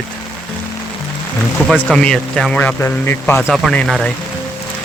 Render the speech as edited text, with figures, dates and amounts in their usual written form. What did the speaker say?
आणि खूपच कमी आहेत, त्यामुळे आपल्याला नीट पाहता पण येणार आहे.